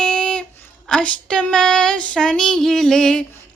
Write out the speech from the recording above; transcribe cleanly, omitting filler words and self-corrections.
அஷ்டம சனியிலே.